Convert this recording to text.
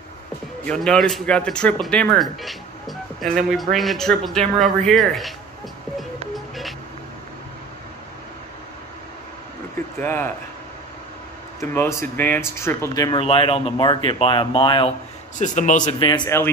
You'll notice we got the triple dimmer, and then we bring the triple dimmer over here. Look at that. The most advanced triple dimmer light on the market by a mile. It's just the most advanced LED.